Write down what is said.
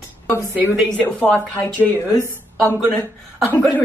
Obviously, with these little 5 kgers, I'm gonna